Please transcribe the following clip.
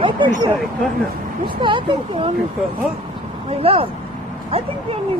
I think Mistä I think you only, my love. I think you only.